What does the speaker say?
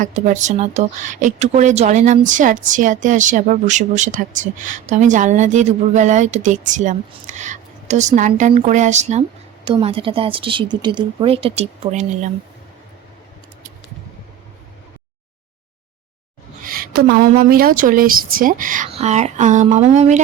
থাকতে পারছে না, তো একটু করে জলে নামছে আর ছেয়াতে আসে আবার বসে বসে থাকছে। তো আমি জানলা দিয়ে দুপুরবেলা একটু দেখছিলাম। তো স্নান টান করে আসলাম। তো মাথাটাতে আজকে সিঁদুর টিঁদুর পরে একটা টিপ পরে নিলাম। তো মামা মামিরাও চলে এসেছে। আর মামা মামিরা।